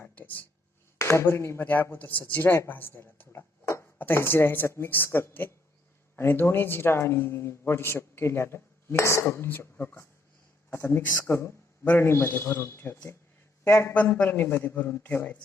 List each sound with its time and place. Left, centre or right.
0.0 s a sound: left
0.9 s a man's voice: left
13.9 s speech: centre